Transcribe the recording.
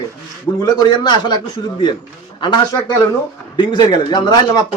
গুলগুলো করিয়েন না, আসলে একটু সুযোগ দিয়েন। আন্ডা 500 একটা গেল ডিঙ্গু সাইড গেল আমরা আইলাম।